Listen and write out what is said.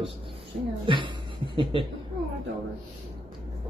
She knows. I walked over.